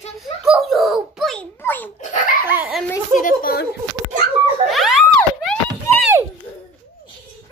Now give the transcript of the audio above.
Go, boing, boing. Let me see the phone. Ah, let me see.